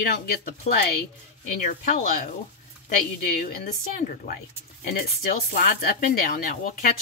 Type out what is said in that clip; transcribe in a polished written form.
You don't get the play in your pillow that you do in the standard way. And it still slides up and down. Now it will catch